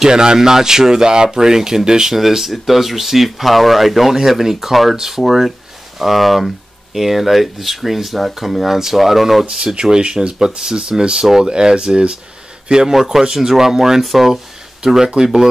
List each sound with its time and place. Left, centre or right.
0.0 s speech: centre
12.8 s speech: centre
14.8 s speech: centre